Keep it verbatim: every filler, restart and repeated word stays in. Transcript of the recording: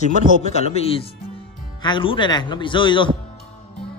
Chỉ mất hộp với cả nó bị hai cái nút này này nó bị rơi rồi.